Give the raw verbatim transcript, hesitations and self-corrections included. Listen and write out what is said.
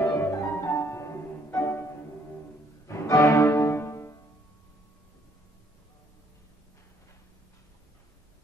(no speech)